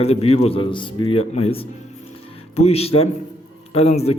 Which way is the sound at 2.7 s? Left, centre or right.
Left.